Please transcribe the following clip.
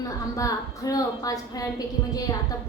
आंबा, फळं, 5 फळांपैकी म्हणजे आता.